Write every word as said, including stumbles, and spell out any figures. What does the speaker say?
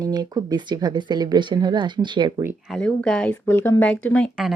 এ খুব বিশ্রীভাবে সেলিব্রেশন হলো, আসুন শেয়ার করি। Hello guys, welcome back to my.